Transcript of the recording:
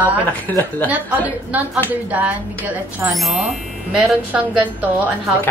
Pinakilala. None other than Miguel Echano. Meron siyang ganto on how